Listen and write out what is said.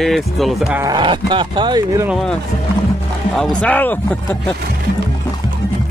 Esto los... ¡Ay, mira nomás! ¡Abusado!